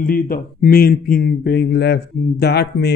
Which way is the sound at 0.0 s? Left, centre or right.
Left.